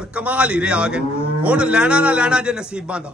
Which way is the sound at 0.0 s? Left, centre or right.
Centre.